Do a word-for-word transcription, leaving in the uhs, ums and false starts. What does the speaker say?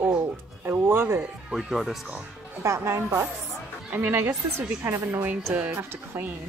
Old. I love it. おいくらですか？ About nine bucks. I mean, I guess this would be kind of annoying to have to clean.